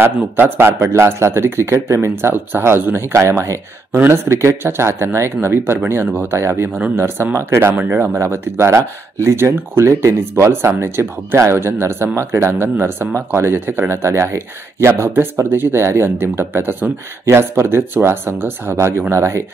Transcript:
नुकताच पार पडला असला तरी क्रिकेटप्रेमींचा उत्साह अजूनही कायम आहे. म्हणूनच क्रिकेटच्या चाहत्यांना एक नवी पर्वणी अनुभवता यावी म्हणून नरसम्मा क्रीडा मंडळ अमरावतीद्वारा लिजंड खुले टेनिस बॉल सामन्याचे भव्य आयोजन नरसम्मा क्रीडांगण, नरसम्मा कॉलेज येथे करण्यात आले आहे. या भव्य स्पर्धेची तयारी अंतिम टप्प्यात असून या स्पर्धेत 16 संघ सहभागी होणार आहे.